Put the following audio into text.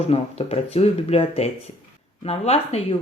Хто працює в бібліотеці. На власний